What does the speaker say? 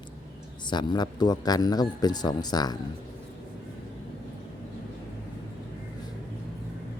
สำหรับตัวกันนะครับผมเป็น 23